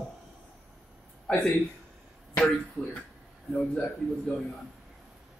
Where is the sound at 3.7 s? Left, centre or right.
Left.